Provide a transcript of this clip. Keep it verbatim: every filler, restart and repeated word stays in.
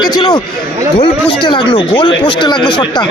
ছিল, গোল পোস্টে লাগলো, গোল পোস্টে লাগলো শটটা।